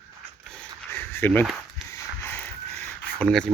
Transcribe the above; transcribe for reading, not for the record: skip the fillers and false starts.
ขึ้นเบิ่ง ฝนก็สิ